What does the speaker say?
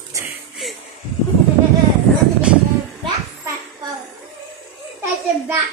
Backpack. That's your back.